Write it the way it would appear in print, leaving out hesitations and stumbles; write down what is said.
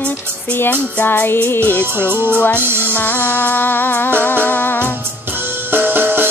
เสียงใจ ครวญมา